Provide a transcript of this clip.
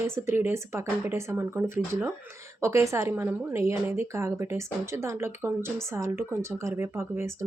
3 days పక్కన పెట్టేసామనుకోండి ఫ్రిడ్జ్లో, ఒకేసారి మనము నెయ్యి అనేది కాగబెట్టేసుకోవచ్చు. దాంట్లోకి కొంచెం సాల్ట్, కొంచెం కరివేపాకు వేసుకుని.